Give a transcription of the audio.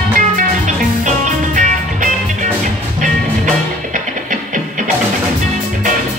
(no speech)